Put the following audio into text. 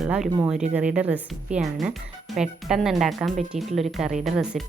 ഒരു മോരുകറിയുടെ റെസിപ്പിയാണ്. പെട്ടെന്ന് ഉണ്ടാക്കാൻ പറ്റിയിട്ടുള്ളൊരു കറിയുടെ റെസിപ്പി.